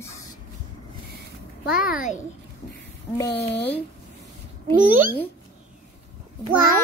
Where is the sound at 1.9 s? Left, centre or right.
Left.